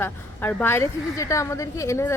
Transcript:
আর বাইরে থেকে যেটা আমাদেরকে এনে।